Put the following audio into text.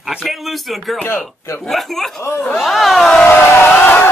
I can't lose to a girl. Go, go. What? Oh.